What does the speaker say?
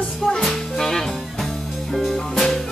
Square.